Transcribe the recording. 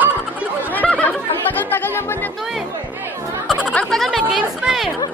Ang tagal-tagal naman nito eh. Ang tagal, may games pa eh.